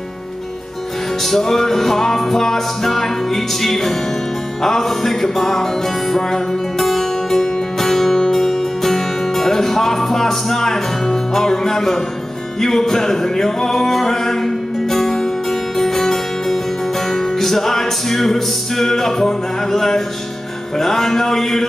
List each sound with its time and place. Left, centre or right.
1.2 s music: centre